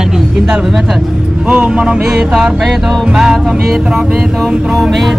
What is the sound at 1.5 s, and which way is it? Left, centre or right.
A man's voice, centre.